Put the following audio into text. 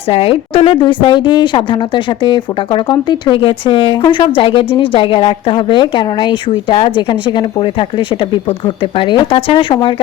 Side. বোতলের দুই সাইডই সাবধানতার সাথে ফুটা করা কমপ্লিট হয়ে গেছে। এখন সব জায়গার জিনিস জায়গায় রাখতে হবে, কেননা এই সুইটা যেখানে সেখানে পড়ে থাকলে সেটা বিপদ ঘটতে পারে। তাছাড়া সময়ের